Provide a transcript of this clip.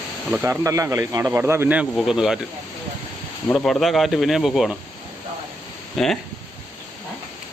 നമ്മുടെ കറണ്ടെല്ലാം കളയും. നമ്മുടെ പടുത പിന്നെയും പൊക്കുന്നു കാറ്റ്. നമ്മുടെ പടുത കാറ്റ് പിന്നെയും പൊക്കുവാണ്. ഏ?